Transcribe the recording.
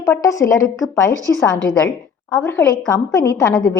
சிலருக்கு பயிற்சி சான்றிதழ், அவர்களை கம்பெனி தனது.